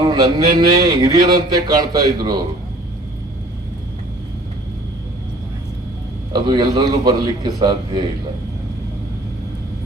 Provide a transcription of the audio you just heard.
ನನ್ನನ್ನೇ ಹಿರಿಯರಂತೆ ಕಾಣ್ತಾ ಇದ್ರು ಅವರು. ಅದು ಎಲ್ಲರಲ್ಲೂ ಬರಲಿಕ್ಕೆ ಸಾಧ್ಯ ಇಲ್ಲ.